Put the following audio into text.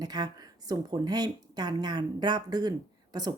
นะคะ ส่งผลให้การงานราบรื่นประสบ